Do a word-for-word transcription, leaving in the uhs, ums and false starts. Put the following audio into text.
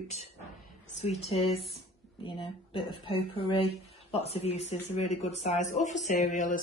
Sweeties, you know, bit of potpourri, lots of uses, a really good size, or for cereal as